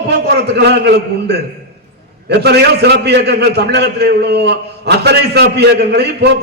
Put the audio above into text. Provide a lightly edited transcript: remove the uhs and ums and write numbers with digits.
போக்குவரத்து கழகங்களுக்கு உண்டு. எத்தனையோ சிறப்பு இயக்கங்கள் தமிழகத்திலே உள்ளதோ அத்தனை சிறப்பு இயக்கங்களையும்.